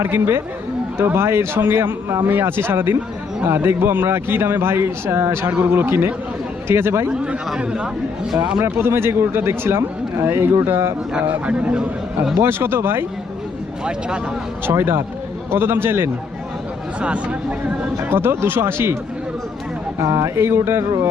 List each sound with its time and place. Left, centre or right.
0.0 s speech: right
7.1 s speech: centre
8.6 s speech: right
11.2 s a man's voice: right
11.5 s speech: centre
12.4 s speech: right
14.7 s speech: right
17.0 s speech: right
18.1 s speech: right
20.0 s speech: right